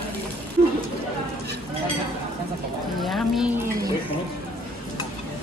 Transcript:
Yummy.